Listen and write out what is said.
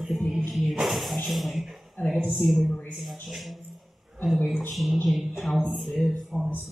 The pagan community professionally, and I get to see the way we're raising our children and the way we're changing how we live on this.